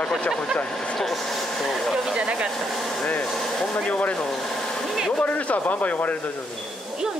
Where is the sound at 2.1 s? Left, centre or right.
Right.